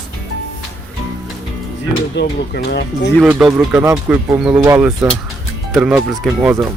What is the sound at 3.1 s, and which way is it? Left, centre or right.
Speech, centre.